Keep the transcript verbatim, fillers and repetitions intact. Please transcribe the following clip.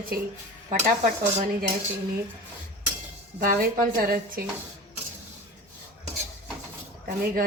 છે, ફટાફટ બની જાય છે ને ભાવે પણ સરસ છે. તમે.